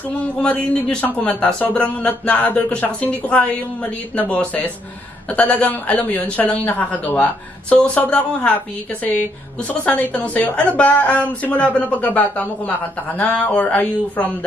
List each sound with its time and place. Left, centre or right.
0.4 s a man's voice: centre
9.7 s a woman's voice: left